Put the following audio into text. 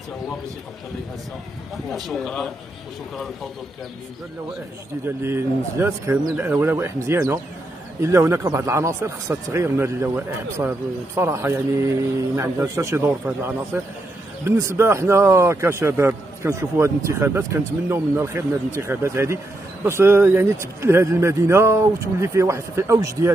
هو باش يقبل الرئاسة. وشكرا وشكرا للحضور كاملين. اللوائح الجديدة اللي نزلات كامل لوائح مزيانه، الا هناك بعض العناصر خصها تغير من هذه اللوائح بصراحة، يعني ما عندهاش شي دور في هذه العناصر. بالنسبة حنا كشباب كنشوفوا هذه الانتخابات، كنتمناو منا الخير من هذه الانتخابات هذه باش يعني تبدل هذه المدينة وتولي فيها واحد في الاوج ديالها.